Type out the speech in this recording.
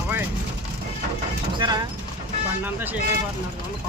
బాబాయ్ చూసారా, బండి అంతా షేక్ అయిపోతున్నారు.